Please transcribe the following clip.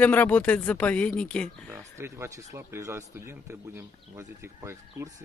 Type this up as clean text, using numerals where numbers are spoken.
Работает в заповеднике. Да, с 3 числа приезжают студенты, будем возить их по экскурсии.